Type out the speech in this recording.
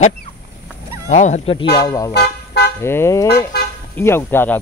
हट। आओ हटकटी, आओ, आओ, आओ। ए, ये उतारा।